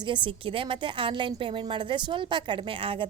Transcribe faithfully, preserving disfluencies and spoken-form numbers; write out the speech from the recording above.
ಸಿಕ್ಕಿದೆ. ಮತ್ತು online payment ಮಾಡಿದ್ರೆ ಸ್ವಲ್ಪ ಕಡಿಮೆ ಆಗುತ್ತೆ.